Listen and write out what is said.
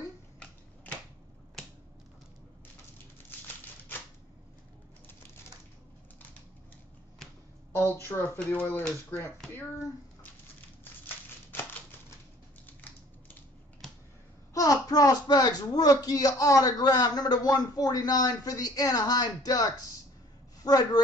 Ultra for the Oilers, Grant Fuhr. Hot Prospects rookie autograph, number to 149 for the Anaheim Ducks, Frederick.